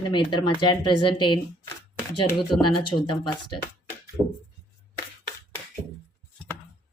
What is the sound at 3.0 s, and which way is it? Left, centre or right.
Speech, left.